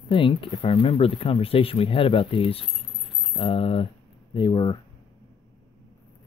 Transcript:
Think, if I remember the conversation we had about these, they were